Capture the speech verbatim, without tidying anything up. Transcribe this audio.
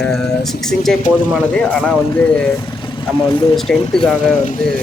Six இன்ச்சே போதுமானது. ஆனால் வந்து நம்ம வந்து ஸ்ட்ரென்த்துக்காக வந்து.